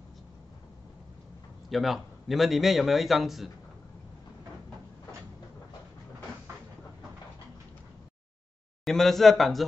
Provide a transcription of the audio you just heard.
有没有？你们里面有没有一张纸？你们的是在板子。